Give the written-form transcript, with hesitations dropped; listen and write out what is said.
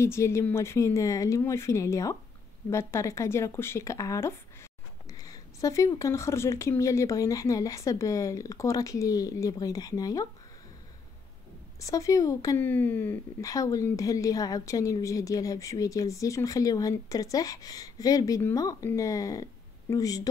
ديال اللي موالفين عليها. بهذه الطريقة دي راه كلشي كعارف. صافي وكنخرجوا الكمية اللي بغينا حنا على حسب الكرات اللي بغينا حنايا. صافي وكنحاول ندهن ليها عاوتاني الوجه ديالها بشوية ديال الزيت ونخليوها ترتاح غير بيد ما نوجدوا.